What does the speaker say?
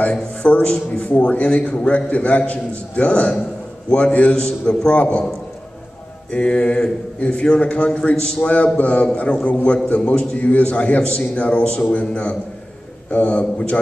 First before any corrective actions done. What is the problem? If you're in a concrete slab, I don't know what the most of you is. I have seen that also in, which I